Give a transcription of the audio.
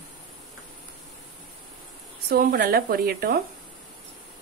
சோம்பு நல்லா பொரியட்டும்.